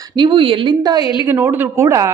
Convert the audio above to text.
ನೀವು ಎಲ್ಲಿಂದ ಎಲ್ಲಿಗೆ ನೋಡಿದ್ರು ಕೂಡ.